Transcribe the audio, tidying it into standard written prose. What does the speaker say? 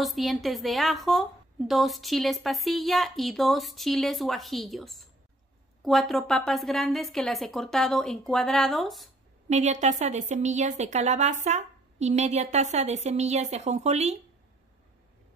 2 dientes de ajo, 2 chiles pasilla y 2 chiles guajillos. 4 papas grandes que las he cortado en cuadrados, media taza de semillas de calabaza y media taza de semillas de ajonjolí.